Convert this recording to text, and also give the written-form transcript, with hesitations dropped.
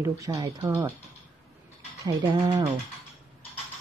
ลูกชายทอด ไข่ดาว